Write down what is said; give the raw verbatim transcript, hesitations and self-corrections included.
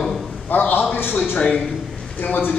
Are obviously trained in what to